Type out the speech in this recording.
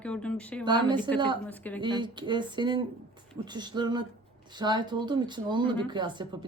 Gördüğün bir şey var Ben mı? Dikkat mesela edilmesi gereken. İlk senin uçuşlarına şahit olduğum için onunla bir kıyas yapabilirim.